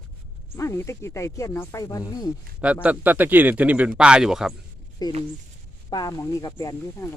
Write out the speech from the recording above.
มานี่ตะกี้ไตเทียนเนาะไฟบ่มี แต่ตะกี้นี่ที่นี่เป็นป่าอยู่บ่ครับ เป็นป่าหมองนี่ก็แปลนอยู่ทาง